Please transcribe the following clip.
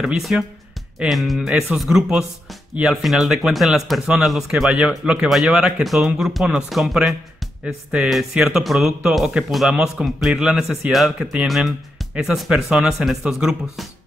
Servicio en esos grupos y al final de cuentas en las personas, lo que va a llevar a que todo un grupo nos compre cierto producto o que podamos cumplir la necesidad que tienen esas personas en estos grupos.